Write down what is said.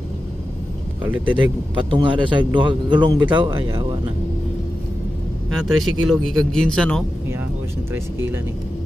Kalit deg patunga da sa duha ka gulong bitaw, ay awa na. Ah, 13 kilo gikag jinsa no. Ya, wis 13 kilo ni.